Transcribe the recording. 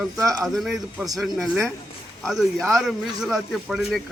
ಅಂತ 15%ನಲ್ಲಿ ಅದು ಯಾರು ಮೀಸಲಾತಿ ಪಡೀಲಿಕ್ಕೆ.